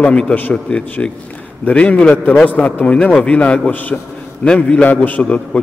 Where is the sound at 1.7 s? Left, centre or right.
Left.